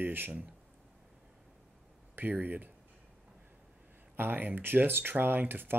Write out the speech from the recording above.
Period. I am just trying to